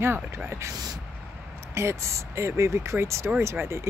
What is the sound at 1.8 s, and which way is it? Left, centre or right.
Speech, right.